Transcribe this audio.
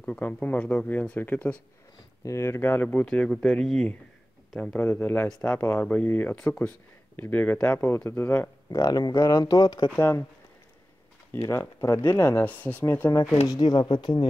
Tokiu kampu maždaug viens ir kitas. Ir gali būti, jeigu per jį ten pradeda leist tepalą arba jį atsukus išbėga tepalo, tai tada galim garantuot, kad ten yra pradilę, nes esmė tame, kai išdyla apatinė.